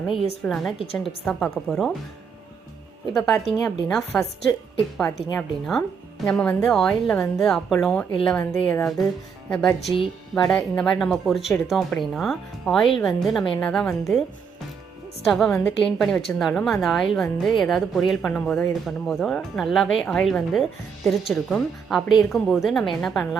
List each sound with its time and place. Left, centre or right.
0.4 s speech: centre
3.1 s speech: centre
15.3 s speech: centre